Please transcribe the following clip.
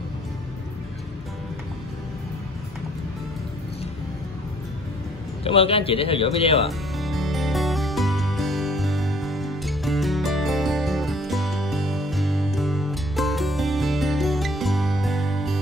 Cảm ơn các anh chị đã theo dõi video ạ.